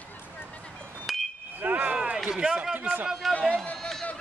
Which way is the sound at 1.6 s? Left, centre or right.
Right.